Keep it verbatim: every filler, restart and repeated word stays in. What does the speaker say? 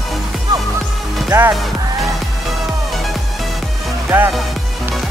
Jack. Jack.